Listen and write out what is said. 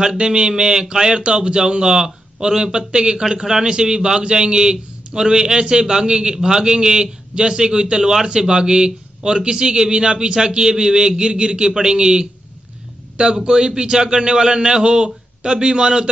हृदय में मैं कायरता उपजाऊंगा और वे पत्ते के खड़खड़ाने से भी भाग जाएंगे और वे ऐसे भागेंगे जैसे कोई तलवार से भागे, और किसी के बिना पीछा किए भी वे गिर गिर के पड़ेंगे। तब कोई पीछा करने वाला न हो, तब भी मानो।